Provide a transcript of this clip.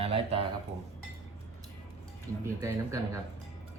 หลายตาครับผม กินปิ้งไก่น้ำกันครับ